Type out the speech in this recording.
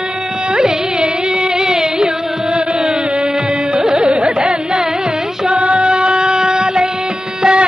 சோலை.